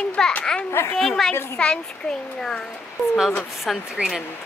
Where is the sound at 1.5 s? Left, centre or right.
Left.